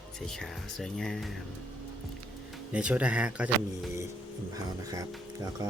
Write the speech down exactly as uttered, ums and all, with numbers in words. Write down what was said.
สีขาวสวยงาม ในชุดนะฮะก็จะมี Impulse นะครับ แล้วก็